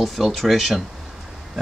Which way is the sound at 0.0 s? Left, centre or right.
Centre.